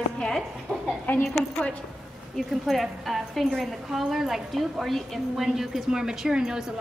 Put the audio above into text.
Head, and you can put a finger in the collar like Duke, or when Duke is more mature and knows a lot.